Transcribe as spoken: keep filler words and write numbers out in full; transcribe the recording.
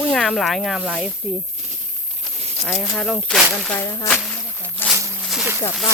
งามหลายงามหลาย FC ไปนะคะลองเขี่ยกันไปนะคะ ที่จะกลับบ้าน